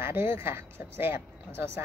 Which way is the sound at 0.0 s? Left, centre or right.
Right.